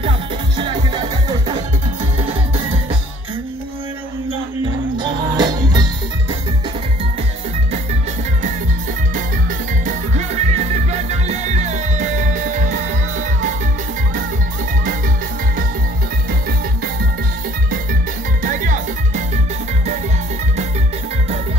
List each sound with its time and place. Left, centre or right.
0.6 s music: centre
4.9 s music: centre
9.8 s music: right
18.4 s music: right